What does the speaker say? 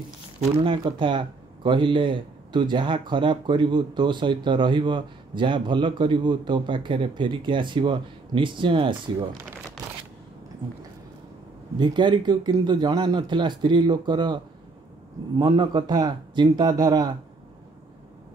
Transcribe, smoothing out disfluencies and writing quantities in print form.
ପୁରୁଣା କଥା କହିଲେ, ତୁ ଯାହା ଖରାପ କରିବୁ ତୋ ସହିତ ରହିବ, ଯାହା ଭଲ କରିବୁ ତୋ ପାଖରେ ଫେରିକି ଆସିବ, ନିଶ୍ଚୟ ଆସିବ। ଭିକାରୀକୁ କିନ୍ତୁ ଜଣା ନଥିଲା ସ୍ତ୍ରୀ ଲୋକର ମନ କଥା, ଚିନ୍ତାଧାରା।